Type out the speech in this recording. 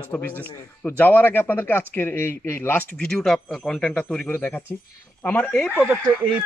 Business. তো যাওয়ার আগে আপনাদেরকে আজকের এই লাস্ট ভিডিওটা কন্টেন্টটা তৈরি করে দেখাচ্ছি। আমার এই প্রজেক্টে এই